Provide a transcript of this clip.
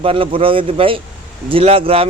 పనుల పురోగతిపై జిల్లా గ్రామీణ.